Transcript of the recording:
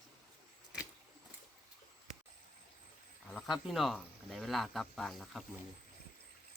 เอาละครับพี่น้องก็ได้เวลากลับบ้านแล้วครับมื้อนี้